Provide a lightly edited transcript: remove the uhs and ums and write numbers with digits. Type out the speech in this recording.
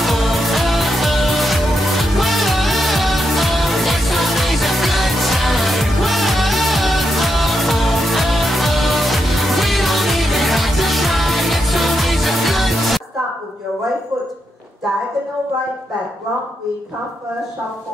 It's always a good time. We don't even have to try. It's always a good time. Start with your right foot. Diagonal right back, rock, recover, shuffle.